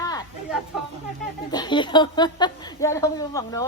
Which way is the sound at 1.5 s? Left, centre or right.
Centre.